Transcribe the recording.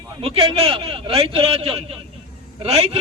ముఖ్యంగా రైతు రాజ్యం, రైతు.